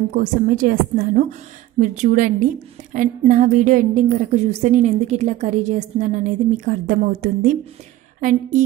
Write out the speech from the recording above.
కోసమే చేస్తున్నాను, మీరు చూడండి. అండ్ నా వీడియో ఎండింగ్ వరకు చూస్తే నేను ఎందుకు ఇట్లా కర్రీ చేస్తున్నాను అనేది మీకు అర్థమవుతుంది. అండ్ ఈ